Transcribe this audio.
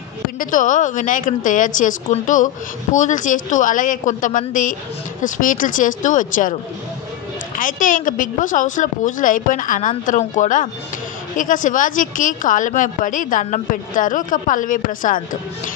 పిండితో వినాయకుని తయారు చేసుకుంటూ పూజలు చేస్తూ అలాగే కొంతమంది స్వీట్లు చేస్తూ వచ్చారు. అయితే ఇంకా బిగ్ బాస్ హౌస్లో పూజలు అయిపోయిన అనంతరం కూడా ఇక శివాజీకి కాళ్ళ మీద పడి దండం పెడతారు ఇక పల్లవి ప్రశాంత్.